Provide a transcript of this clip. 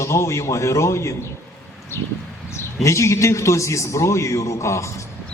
Вшановуємо героїв не тільки тих, хто зі зброєю в руках.